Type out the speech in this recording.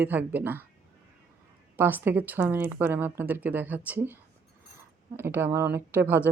থাকবে না। 5 থেকে 6 মিনিট পরে আমি আপনাদেরকে দেখাচ্ছি, এটা আমার অনেকটাই ভাজা।